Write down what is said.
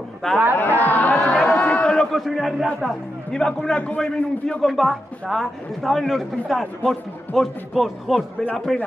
Así que lo siento, loco, soy una rata. Iba con una coma y vino un tío con bata. Estaba en el hospital. Hospi, hospi, post, host, me la pela.